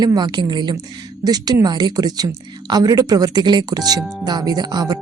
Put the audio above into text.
വാക്യങ്ങളിലും ദുഷ്ടന്മാരെക്കുറിച്ചും അവരുടെ പ്രവൃത്തികളെക്കുറിച്ചും ദാവീദ്.